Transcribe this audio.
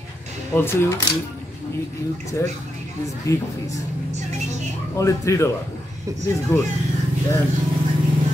Also you check this big fish, only $3. It is good. And.